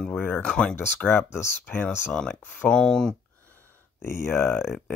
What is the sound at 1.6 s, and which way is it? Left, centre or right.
Speech, left.